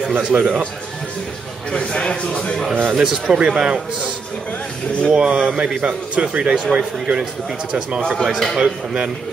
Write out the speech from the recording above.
And let's load it up. And this is probably about maybe about 2 or 3 days away from going into the beta test marketplace, I hope, and then